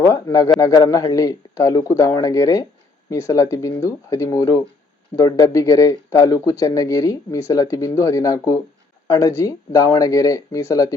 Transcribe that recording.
ನಗರನಹಳ್ಳಿ, ತಾಲೂಕು ದಾವಣಗೆರೆ, ಮೀಸಲಾತಿ ಬಿಂದು 13. ದೊಡ್ಡಬ್ಬಿಗೆರೆ, ತಾಲೂಕು ಚನ್ನಗಿರಿ, ಮೀಸಲಾತಿ ಬಿಂದು 14. ಅಣಜಿ, ದಾವಣಗೆರೆ, ಮೀಸಲಾತಿ.